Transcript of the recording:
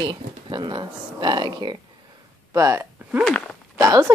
From this bag here. But, that was a